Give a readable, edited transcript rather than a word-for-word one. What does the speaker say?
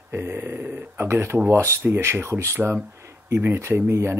Əqidətül Vasitiyyə Şeyxülislam İbn Teymiyyənin.